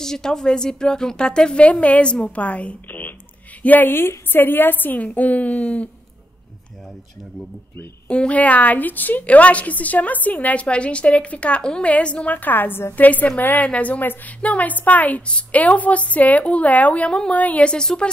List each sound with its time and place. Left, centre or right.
0.0 s a woman's voice: centre; by 3.9 s left
3.9 s a woman's voice: left
8.1 s a woman's voice: left
17.6 s a woman's voice: centre